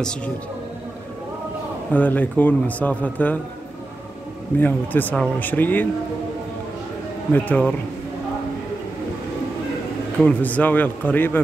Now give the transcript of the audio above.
المسجد. هذا اللي يكون مسافته 129 متر، يكون في الزاوية القريبة.